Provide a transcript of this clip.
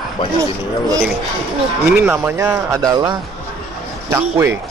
Banyak ininya loh. Ini namanya adalah cakwe.